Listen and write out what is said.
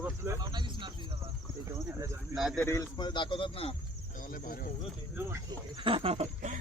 नाही, ते रील्स मध्ये दाखवतात ना, तेव्हा लय भारी वाटतं.